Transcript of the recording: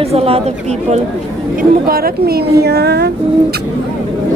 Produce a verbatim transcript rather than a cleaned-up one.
There's a lot of people. Eid Mubarak, Mimi.